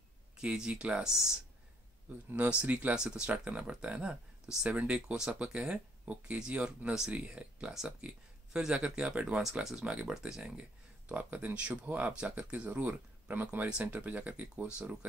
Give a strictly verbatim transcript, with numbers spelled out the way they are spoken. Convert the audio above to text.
के जी class, nursery class से तो स्टार्ट करना पड़ता है ना। तो seven day course आपका क्या है, वो के जी और नर्सरी है क्लास आपकी। फिर जाकर के आप एडवांस क्लासेस में आगे बढ़ते जाएंगे। तो आपका दिन शुभ हो। आप जाकर के ज़रूर ब्रह्मा कुमारी सेंटर पर जाकर के कोर्स ज़रूर करें।